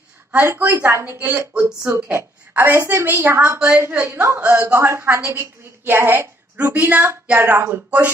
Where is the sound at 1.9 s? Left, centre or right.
Right.